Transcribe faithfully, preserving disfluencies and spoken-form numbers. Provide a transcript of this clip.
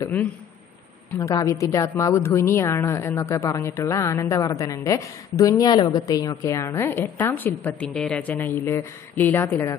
കാവ്യത്തിന്റെ ആത്മാവ് ധ്വനിയാണ് എന്നൊക്കെ പറഞ്ഞിട്ടുള്ള ആനന്ദവർദ്ധനന്റെ ധ്വന്യാലോകത്തെയും ഒക്കെയാണ് എട്ടാം ശില്പത്തിന്റെ രചനയിൽ ലീലാതിലക.